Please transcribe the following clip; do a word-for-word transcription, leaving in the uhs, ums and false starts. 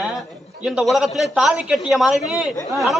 இந்த உலகத்திலே தாலி கட்டிய மனைவி.